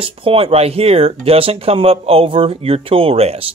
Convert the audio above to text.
This point right here doesn't come up over your tool rest.